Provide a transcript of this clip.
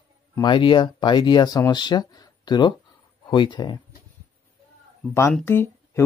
ମାଇରିଆ pyorrhoea ସମସ୍ୟା ଦୂର ହୋଇଥାଏ। ବାନ୍ତି।